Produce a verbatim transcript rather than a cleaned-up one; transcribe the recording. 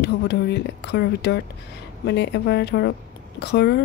হ'ব ধৰিলে ঘৰৰ ভিতৰত। মানে এবাৰ ধৰক ঘৰৰ।